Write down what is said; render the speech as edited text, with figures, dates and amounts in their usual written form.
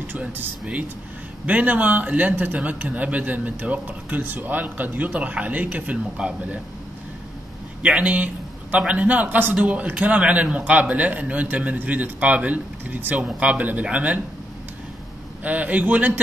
To anticipate، بينما لن تتمكن أبدا من توقع كل سؤال قد يطرح عليك في المقابلة. يعني طبعا هنا القصد هو الكلام عن المقابلة، انه انت من تريد تقابل، تريد تسوي مقابلة بالعمل، يقول انت.